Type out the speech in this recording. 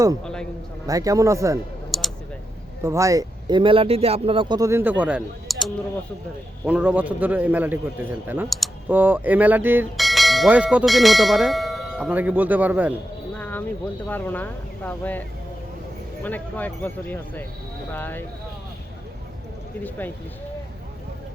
ওয়ালাইকুম সালাম। ভাই, কেমন আছেন? ভালো আছি ভাই। তো ভাই, এই মেলাটিতে আপনারা কতদিন তো করেন? 15 বছর ধরে। 15 বছর ধরে এই মেলাটি করতেছেন, তাই না? তো এই মেলাটির বয়স কতদিন হতে পারে, আপনারা কি বলতে পারবেন? না, আমি বলতে পারবো না, তবে অনেক কয়েক বছরই হচ্ছে, প্রায় 30-35।